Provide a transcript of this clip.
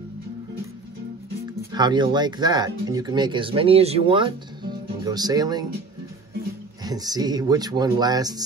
How do you like that? And you can make as many as you want and go sailing and see which one lasts.